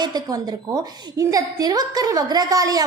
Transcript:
ஆலயத்துக்கு வந்திருக்கோம். இந்த திருவக்கரை வக்ரகாளி.